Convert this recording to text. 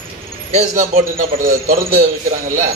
கேஸ்லாம் போட்டு என்ன பண்ணுறது? தொடர்ந்து விற்கிறாங்கல்ல.